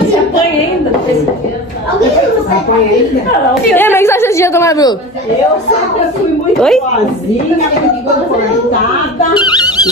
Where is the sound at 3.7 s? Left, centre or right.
Centre.